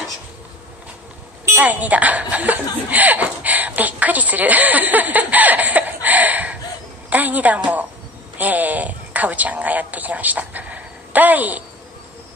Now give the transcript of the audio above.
第2弾。びっくりする。第2弾も、かぶちゃんがやってきました。第